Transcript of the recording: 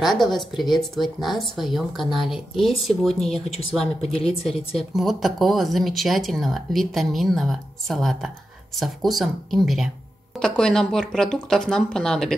Рада вас приветствовать на своем канале. И сегодня я хочу с вами поделиться рецептом вот такого замечательного витаминного салата со вкусом имбиря. Вот такой набор продуктов нам понадобится.